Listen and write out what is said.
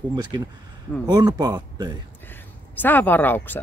Kumminkin on paattei. Säävarauksella.